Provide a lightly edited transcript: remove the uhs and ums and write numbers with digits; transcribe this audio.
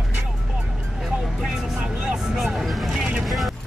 Belt number 2 stable.